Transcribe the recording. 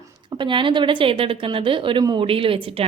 അപ്പോൾ ഞാനിതിവിടെ ചെയ്തെടുക്കുന്നത് ഒരു മൂടിയിൽ വെച്ചിട്ടാണ്.